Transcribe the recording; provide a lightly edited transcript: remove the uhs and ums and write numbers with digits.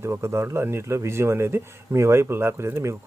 ఒక్క దాంట్లో అన్నింటిలో విజయం అనేది మీ వైపు లాక్కొచ్చింది మీకు.